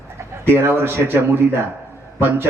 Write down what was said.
13 वर्षाच्या मुलीला.